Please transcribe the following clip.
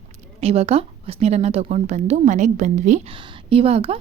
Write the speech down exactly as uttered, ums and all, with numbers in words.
ಇವಾಗ ಹೊಸ ನೀರನ್ನು ತೊಗೊಂಡು ಬಂದು ಮನೆಗೆ ಬಂದ್ವಿ. ಇವಾಗ.